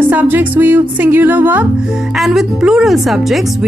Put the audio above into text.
Subjects we use singular verb, and with plural subjects we